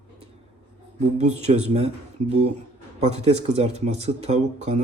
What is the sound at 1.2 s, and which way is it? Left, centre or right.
Speech, right.